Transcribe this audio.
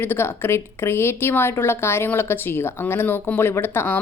എഴുതുക, ക്രിയേറ്റീവായിട്ടുള്ള കാര്യങ്ങളൊക്കെ ചെയ്യുക. അങ്ങനെ നോക്കുമ്പോൾ ഇവിടുത്തെ.